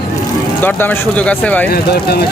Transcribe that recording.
দরদামের সুযোগ আছে ভাই? হ্যাঁ, দরদামের।